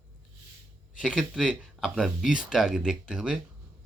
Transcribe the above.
সেক্ষেত্রে আপনার বীজটা আগে দেখতে হবে।